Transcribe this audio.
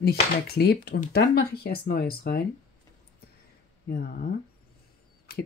Nicht mehr klebt. Und dann mache ich erst Neues rein. Ja. Hier.